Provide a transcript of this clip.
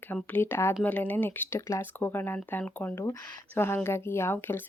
Complete ಆದಮೇಲೆ next ಕ್ಲಾಸ್ಗೆ ಹೋಗೋಣ ಅಂತ ಅಂದ್ಕೊಂಡು. ಸೊ ಹಾಗಾಗಿ ಯಾವ ಕೆಲಸ.